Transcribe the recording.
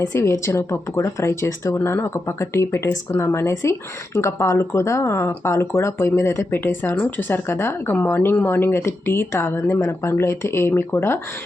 వేరుశనగ పప్పు కూడా ఫ్రై చేస్తూ ఉన్నాను. ఒక పక్క టీ పెట్టేసుకుందాం అనేసి ఇంకా పాలు కూడా పొయ్యి మీద అయితే పెట్టేశాను. చూసారు కదా, ఇక మార్నింగ్ మార్నింగ్ అయితే టీ తాగంది మన పనులు అయితే ఏమీ కూడా.